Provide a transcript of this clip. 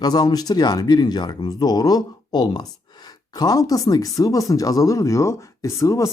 Azalmıştır. Yani birinci yargımız doğru olmaz. K noktasındaki sıvı basıncı azalır diyor. Sıvı basıncı